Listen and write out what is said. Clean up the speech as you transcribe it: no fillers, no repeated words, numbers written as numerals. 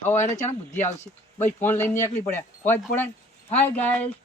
હવે એને છે ને બુદ્ધિ આવશે ભાઈ, ફોન લઈને નીકળી પડ્યા, ફોજ પડે. Hi guys.